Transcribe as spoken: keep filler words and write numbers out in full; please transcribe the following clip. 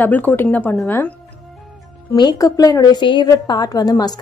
Double coating தான் பண்ணுவேன். மேக்கப்பில் என்னுடைய ஃபேவரட் பார்ட் வந்து மஸ்காரா.